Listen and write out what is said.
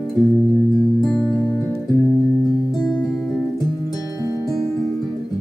(no speech)